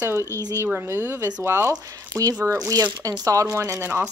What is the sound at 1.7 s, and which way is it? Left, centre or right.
Speech, right.